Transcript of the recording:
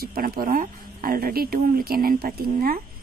பண்ண போகிறோம். ஆல்ரெடி 2 உங்களுக்கு என்னன்னு பார்த்தீங்கன்னா.